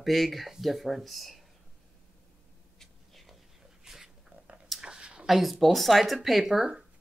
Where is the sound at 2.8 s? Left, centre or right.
Centre.